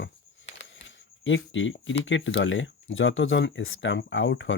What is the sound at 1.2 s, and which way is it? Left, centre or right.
Speech, left.